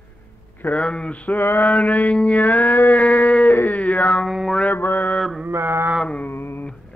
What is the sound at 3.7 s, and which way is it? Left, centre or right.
Dog, left.